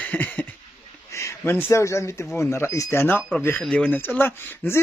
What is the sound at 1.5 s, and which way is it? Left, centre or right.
Speech, left.